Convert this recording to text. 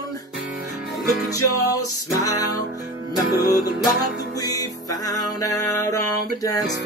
Look at your smile, remember the love that we found out on the dance.